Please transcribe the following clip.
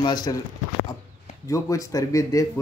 Master अब जो कुछ तरबियत दे।